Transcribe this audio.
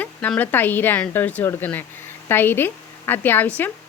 നമ്മൾ തൈരാണ് കേട്ടോ ഒഴിച്ച് കൊടുക്കുന്നത്. തൈര് അത്യാവശ്യം.